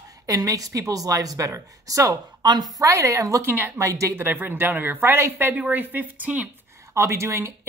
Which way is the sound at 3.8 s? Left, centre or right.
Right.